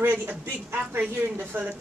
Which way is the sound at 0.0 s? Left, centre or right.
Right.